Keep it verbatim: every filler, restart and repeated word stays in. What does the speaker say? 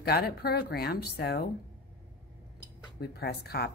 Got it programmed, so we press copy.